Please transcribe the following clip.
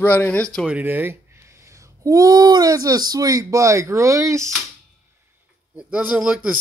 Brought in his toy today. Woo, that's a sweet bike, Royce. It doesn't look the